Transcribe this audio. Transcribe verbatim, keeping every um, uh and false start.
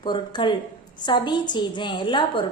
பொருட்கள். सभी चीज़ें எல்லா பொருட்களும்.